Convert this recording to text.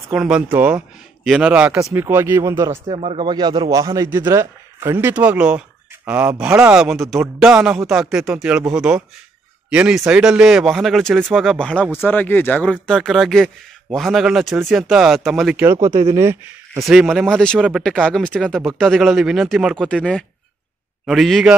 ಬಂತು. ಏನಾರ ಆಕಸ್ಮಿಕವಾಗಿ ಒಂದು ರಸ್ತೆ ಮಾರ್ಗವಾಗಿ ಯಾವ್ದಾದ್ರು ವಾಹನ ಇದ್ದಿದ್ರೆ ಖಂಡಿತವಾಗ್ಲೂ ಬಹಳ ಒಂದು ದೊಡ್ಡ ಅನಾಹುತ ಆಗ್ತಾಯಿತ್ತು ಅಂತ ಹೇಳ್ಬಹುದು. ಏನು ಈ ಸೈಡಲ್ಲಿ ವಾಹನಗಳು ಚಲಿಸುವಾಗ ಬಹಳ ಹುಷಾರಾಗಿ ಜಾಗರೂಕರಾಗಿ ವಾಹನಗಳನ್ನ ಚಲಿಸಿ ಅಂತ ತಮ್ಮಲ್ಲಿ ಕೇಳ್ಕೊತಾ ಇದ್ದೀನಿ. ಶ್ರೀ ಮಲೆ ಮಹದೇಶ್ವರ ಬೆಟ್ಟಕ್ಕೆ ಆಗಮಿಸ್ತಕ್ಕಂಥ ಭಕ್ತಾದಿಗಳಲ್ಲಿ ವಿನಂತಿ ಮಾಡ್ಕೋತೀನಿ. ನೋಡಿ ಈಗ.